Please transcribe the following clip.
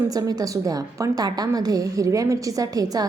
चमचमीत असू द्या, पण ताटामध्ये हिरव्या मिरचीचा ठेचा.